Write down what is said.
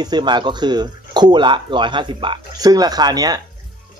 ซื้อมาก็คือคู่ละ 150 บาท ซึ่งราคาเนี้ย